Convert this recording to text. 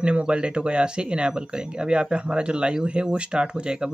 अपने mobile data को यहाँ से इनेबल करेंगे। अब यहाँ पे हमारा जो लाइव है वो स्टार्ट हो जाएगा।